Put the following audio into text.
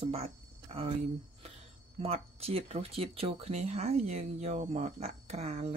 បាច់ឲ្យម៉ត់ជាតិរសជាតិចូលគ្នាហើយយើងយកមកដាក់ក្រាល។